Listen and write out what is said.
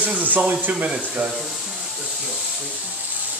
It's only 2 minutes, guys.